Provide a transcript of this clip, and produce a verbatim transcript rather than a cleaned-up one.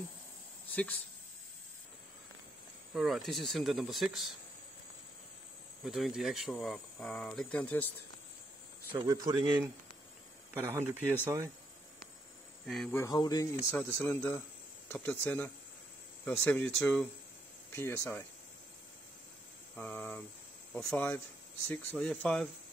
Six. Alright, this is cylinder number six. We're doing the actual uh, uh, leak down test. So we're putting in about a hundred P S I, and we're holding inside the cylinder, top dead center, about seventy-two P S I. Um, or five, six, oh yeah, five.